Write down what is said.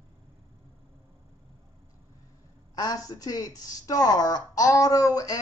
Acetate Star Auto